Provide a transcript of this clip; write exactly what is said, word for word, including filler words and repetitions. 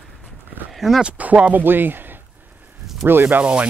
And that's probably really about all I